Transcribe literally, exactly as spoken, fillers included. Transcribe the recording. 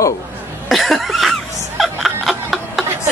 Oh.